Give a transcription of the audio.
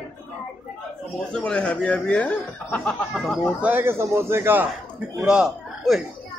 समोसे बड़े heavy heavy है। समोसा है कि समोसे का पूरा। ओए।